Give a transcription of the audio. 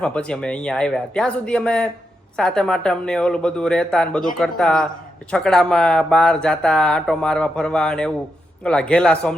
પછી અમે અહીંયા આવ્યા. ત્યાં સુધી અમે સાતમ આઠમ ને ઓલું બધું રહેતા ને બધું કરતા, છકડામાં બહાર જાતા, આંટો મારવા, ફરવા ને એવું, ઓલા ઘેલા સોમ.